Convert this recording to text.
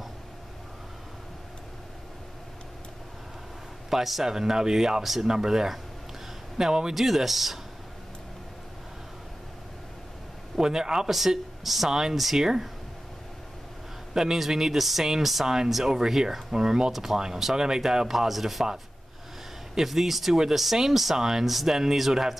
By 7. That'll be the opposite number there. Now when we do this, when they're opposite signs here, that means we need the same signs over here when we're multiplying them. So I'm going to make that a positive 5. If these two were the same signs, then these would have to